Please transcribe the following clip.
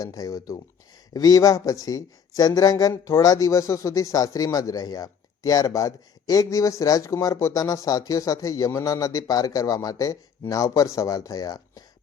થયું હતું. વિવાહ પછી ચંદ્રાંગન થોડા દિવસો સુધી સાસરીમાં જ રહ્યા. ત્યારબાદ એક દિવસ રાજકુમાર પોતાના સાથીઓ સાથે યમુના નદી પાર કરવા માટે નાવ પર સવાર થયા.